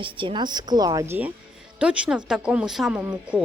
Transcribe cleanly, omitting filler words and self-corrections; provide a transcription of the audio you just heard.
На складі, точно в такому самому кольорі.